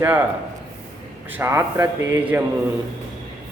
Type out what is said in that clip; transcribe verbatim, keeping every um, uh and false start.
క్షాత్రతేజము.